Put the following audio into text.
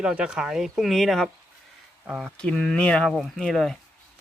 เราจะขายพรุ่งนี้นะครับ กินนี่นะครับผมนี่เลย